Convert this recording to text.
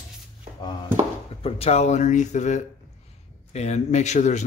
I put a towel underneath of it and make sure there's